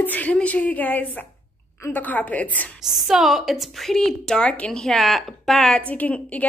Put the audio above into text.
Let me show you guys the carpet. So it's pretty dark in here, but you